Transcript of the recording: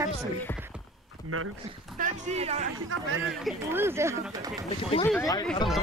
No. Pepsi, I think I'm better than you. Loser. Loser.